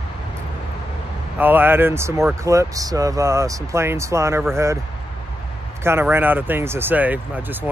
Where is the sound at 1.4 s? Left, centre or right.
Centre.